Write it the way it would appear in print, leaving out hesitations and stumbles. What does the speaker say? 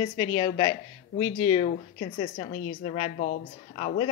This video, but we do consistently use the red bulbs with